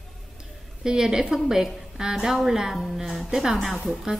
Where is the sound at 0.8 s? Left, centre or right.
Centre.